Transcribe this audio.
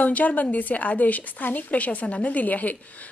संचारबंदीचे आदेश स्थानिक प्रशासनानं दिले आहे.